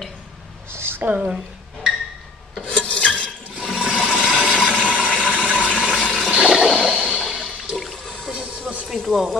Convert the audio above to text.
Sloan. This is supposed to be glow.